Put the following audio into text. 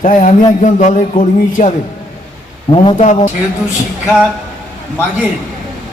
তাই আমি একজন দলের কর্মী হিসাবে মমতা, সেহেতু শিক্ষার মাঝে।